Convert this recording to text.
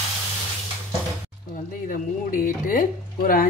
இப்போ வந்து இதை மூடிட்டு ஒரு